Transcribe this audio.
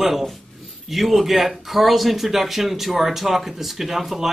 Little, you will get Carl's introduction to our talk at the Skidompha